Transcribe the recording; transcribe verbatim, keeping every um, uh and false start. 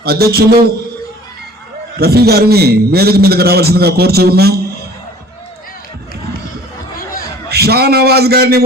అధ్యక్షులు రఫీ గారిని వేదిక మీదకి రావాల్సిందిగా కోరుచూ ఉన్నాం. షా నవాజ్ గారిని.